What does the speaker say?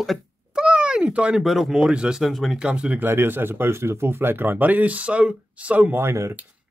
A tiny, tiny bit of more resistance when it comes to the Gladius as opposed to the full flat grind, but it is so, so minor.